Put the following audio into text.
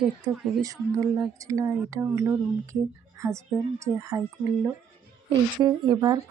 দেখতে খুবই সুন্দর লাগছিল। আর এটা হলো রুমকির হাজবেন্ড যে হাই করলো। এই যে এবার।